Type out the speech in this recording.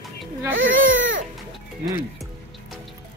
うん。